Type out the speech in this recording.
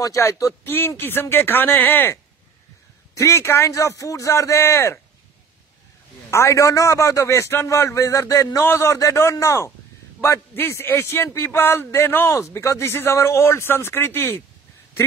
पहुंचाए। तो तीन किस्म के खाने हैं। Three kinds of foods are there. I don't know about the Western world, whether they knows or they don't know. But these Asian people, they knows, because this is our old Sanskriti.